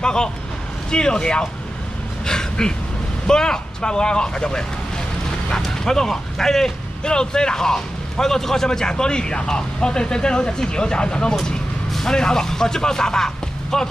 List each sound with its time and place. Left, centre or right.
0.0 s speech: centre
2.2 s a sound: centre
3.3 s speech: centre